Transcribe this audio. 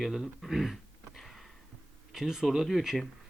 Gelelim. İkinci soruda diyor ki